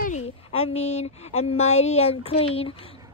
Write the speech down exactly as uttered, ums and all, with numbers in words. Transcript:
Dirty and mean and mighty unclean.